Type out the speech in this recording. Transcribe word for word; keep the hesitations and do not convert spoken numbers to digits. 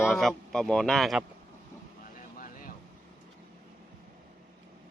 อครับปลาหมอหน้าครับ มาแล้วมาแล้ว